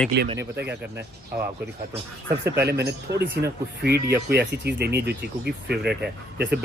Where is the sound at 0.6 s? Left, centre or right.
Right.